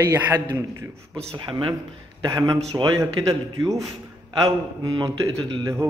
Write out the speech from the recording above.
اي حد من الضيوف. بص الحمام ده حمام صغير كده للضيوف أو منطقة اللي هو.